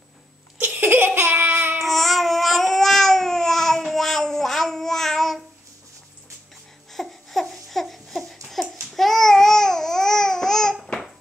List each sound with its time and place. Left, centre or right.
0.7 s laughter: right
1.8 s babbling: centre
6.9 s a sound: centre
8.5 s babbling: centre